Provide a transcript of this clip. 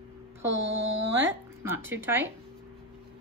Pull it, not too tight.